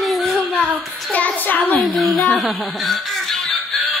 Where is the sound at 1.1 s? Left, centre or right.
Left.